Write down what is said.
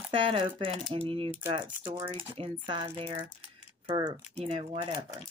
That open, and then you've got storage inside there for, you know, whatever.